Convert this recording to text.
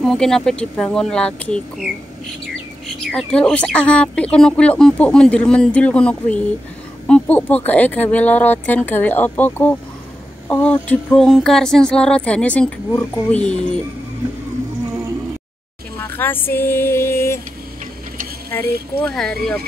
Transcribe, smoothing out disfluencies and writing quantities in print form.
Mungkin apa dibangun lagi ku. Padahal wis apik kono kuwi lho, empuk mendul-mendul kono kuwi. Empuk pokoke gawe lorodan, gawe apa ku. Oh, dibongkar sing slorodane sing dhuwur kuwi. Terima kasih. Hariku hari apa?